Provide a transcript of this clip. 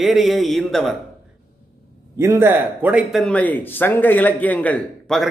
ஏரியை ஈந்தவர். இந்த கொடைத்தன்மையை சங்க இலக்கியங்கள்.